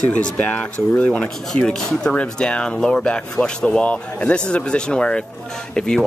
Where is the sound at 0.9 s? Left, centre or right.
Left.